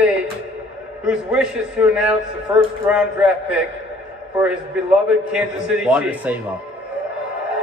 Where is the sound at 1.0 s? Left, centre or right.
Centre.